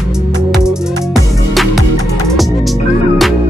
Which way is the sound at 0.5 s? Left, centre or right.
Centre.